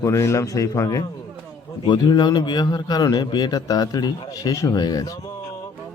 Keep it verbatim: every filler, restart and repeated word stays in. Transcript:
করে নিলাম সেই ফাঁকে। গোধূলি লগ্নে বিয়ে হওয়ার কারণে বিয়েটা তাড়াতাড়ি শেষও হয়ে গেছে।